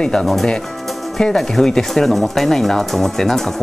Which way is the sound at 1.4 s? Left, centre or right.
Centre.